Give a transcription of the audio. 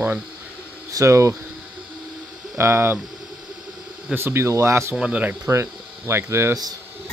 One. So this will be the last one that I print like this.